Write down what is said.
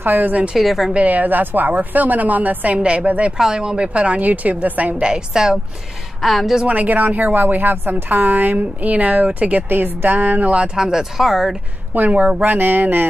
Clothes in two different videos. That's why we're filming them on the same day, but they probably won't be put on YouTube the same day. So just want to get on here while we have some time, you know, to get these done. A lot of times it's hard when we're running.